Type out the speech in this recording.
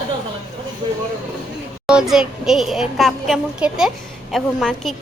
যে এই কাপ কেমন খেতে, এখন মা কি।